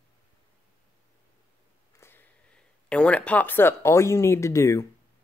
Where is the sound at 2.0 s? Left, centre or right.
Left.